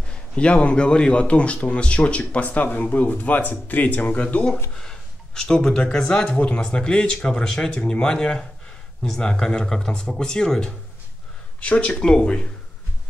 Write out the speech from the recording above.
Я вам говорил о том, что у нас счетчик поставлен был в 23 году. Чтобы доказать, вот у нас наклеечка, обращайте внимание, не знаю, камера как там сфокусирует. Счетчик новый.